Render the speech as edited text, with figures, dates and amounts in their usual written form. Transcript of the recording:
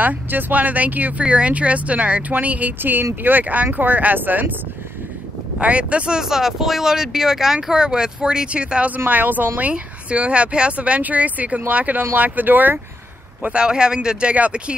Just want to thank you for your interest in our 2018 Buick Encore Essence. All right, this is a fully loaded Buick Encore with 42,000 miles only. So you have passive entry, so you can lock and unlock the door without having to dig out the key.